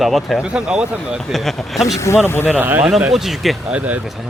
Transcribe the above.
아바타야? 저 사람 아바타인 것 같아. 39만 원 보내라. 1만 원 뽀지 줄게. 아니다, 아니다.